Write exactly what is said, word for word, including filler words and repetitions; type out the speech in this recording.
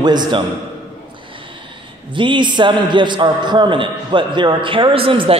Wisdom. These seven gifts are permanent, but there are charisms that